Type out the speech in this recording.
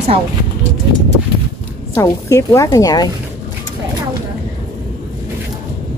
Sâu. Sâu khiếp quá cả nhà ơi.